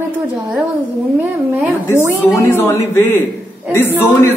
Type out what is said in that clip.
में तू जा रहा है, उस जोन में मैं This zone is only way. This zone is.